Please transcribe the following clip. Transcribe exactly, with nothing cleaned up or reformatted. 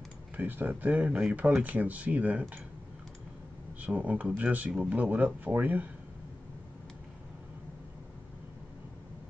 Paste that there. Now you probably can't see that, so Uncle Jesse will blow it up for you.